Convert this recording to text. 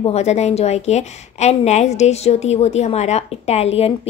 बहुत ज़्यादा एंजॉय किए। And next dish जो थी वो थी हमारा इटालियन।